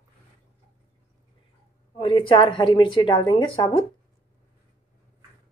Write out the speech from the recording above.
और ये 4 हरी मिर्ची डाल देंगे साबुत।